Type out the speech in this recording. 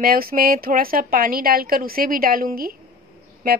मैं उसमें थोड़ा सा पानी डालकर उसे भी डालूंगी। मैं।